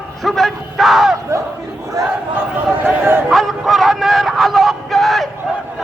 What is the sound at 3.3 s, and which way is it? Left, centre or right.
Vehicle, centre.